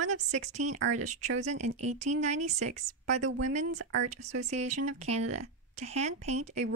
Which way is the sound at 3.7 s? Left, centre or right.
Right.